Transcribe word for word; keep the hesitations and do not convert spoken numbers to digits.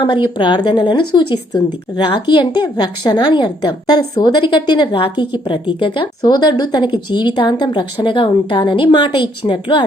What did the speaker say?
మరియు ప్రార్థనలను సూచిస్తుంది. రాఖీ అంటే రక్షణ అని అర్థం. తన సోదరి కట్టిన రాఖీకి ప్రతీకగా సోదరుడు తనకి జీవితాంతం రక్షణగా ఉంటానని మాట ఇచ్చినట్లు.